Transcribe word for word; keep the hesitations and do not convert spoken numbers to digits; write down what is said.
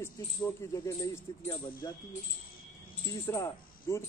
स्थितियों की जगह नई स्थितियां बन जाती है। तीसरा, दूध।